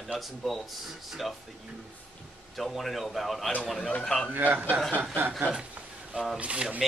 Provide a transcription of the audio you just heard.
Nuts and bolts stuff that you don't want to know about, I don't want to know about. You know,